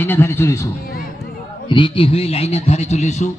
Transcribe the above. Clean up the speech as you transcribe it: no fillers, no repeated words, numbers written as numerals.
লাইনের ধারে চলে এসো, রেডি হয়ে লাইনের ধারে চলে এসো।